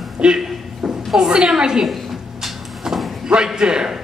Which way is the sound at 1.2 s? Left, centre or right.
Right.